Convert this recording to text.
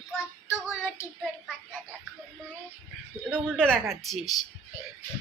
কতগুলো টিপের পাতা দেখো মাই। এটা উল্টো দেখাচ্ছিস।